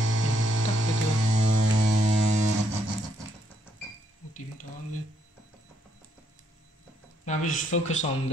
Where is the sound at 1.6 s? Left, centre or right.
Right.